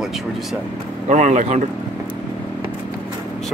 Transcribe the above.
Much would you say? Around like 100.